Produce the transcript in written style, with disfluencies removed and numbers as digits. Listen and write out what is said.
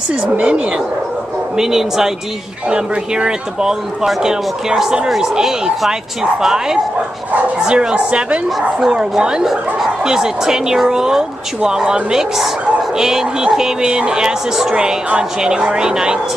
This is Minion. Minion's ID number here at the Baldwin Park Animal Care Center is A5250741. He is a 10-year-old Chihuahua mix, and he came in as a stray on January 19th.